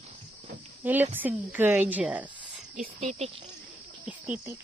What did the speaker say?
You look so gorgeous. Aesthetic. Aesthetic.